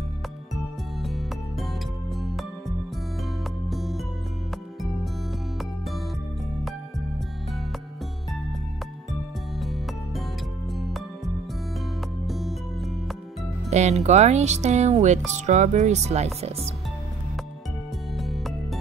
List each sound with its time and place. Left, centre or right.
1.0 s music: centre
3.6 s music: centre
5.6 s music: centre
9.6 s music: centre
13.7 s speech: right
18.1 s music: centre